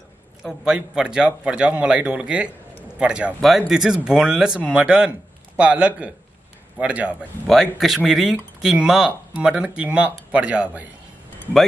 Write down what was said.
ओ भाई पड़ जा, पड़ जा, मलाई डोल के पड़ जा भाई। This is boneless mutton पालक, पड़ जा भाई। भाई कश्मीरी कीमा, मटन कीमा, पड़ जा भाई। भाई।